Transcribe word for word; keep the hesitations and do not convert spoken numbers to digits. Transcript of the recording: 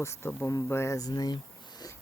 Просто бомбезний.